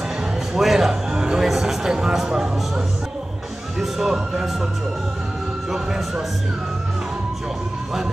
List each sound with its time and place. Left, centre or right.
0.6 s a sound: centre
3.8 s speech: centre
5.7 s speech: centre